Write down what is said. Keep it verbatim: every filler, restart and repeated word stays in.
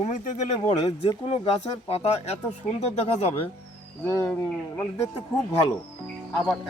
জমিতে গেলে পরে যে কোনো গাছের পাতা এত সুন্দর দেখা যাবে যে উম, মানে দেখতে খুব ভালো। আবার।